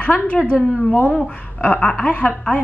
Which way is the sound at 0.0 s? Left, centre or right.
Left.